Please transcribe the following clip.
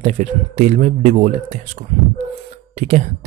हैं, फिर तेल में डिबो लेते हैं इसको, ठीक है।